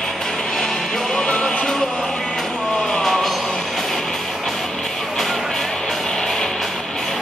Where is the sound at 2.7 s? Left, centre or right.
Centre.